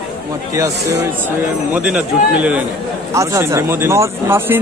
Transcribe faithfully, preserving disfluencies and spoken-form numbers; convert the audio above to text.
আমারটি আছে হচ্ছে Medina jute মিলের এনে। আচ্ছা আচ্ছা। মদিনা। নরসিংদী।